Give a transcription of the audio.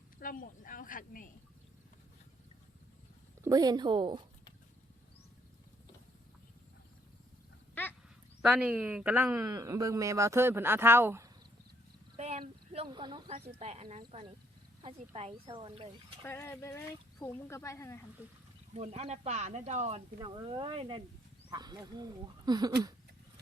เราหมุนเอาคักแน่ บ่เห็นโห ตอนนี้กำลังเบิ่งแม่บ่าวเทินเพิ่นเอาเท่า แปมลงก่อนเนาะเฮาสิไปอันนั้นก่อนนี่เฮาสิไปโซนเบิ่ง ไปเลยไปเลยผูมึงก็ไปทางไหนหันติ หมุนเอาในป่าในดอนพี่น้องเอ้ยในถังในหู